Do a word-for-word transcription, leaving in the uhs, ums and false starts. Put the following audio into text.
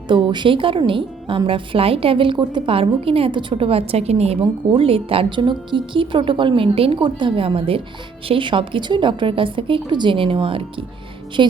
তো সেই কারণেই আমরা ফ্লাইট অ্যাভেল করতে পারবো কি না এত ছোটো বাচ্চাকে নিয়ে, এবং করলে তার জন্য কী কী প্রোটোকল মেনটেন করতে হবে আমাদের, সেই সব কিছুই ডক্টরের কাছ থেকে একটু জেনে নেওয়া আর কি। সেই।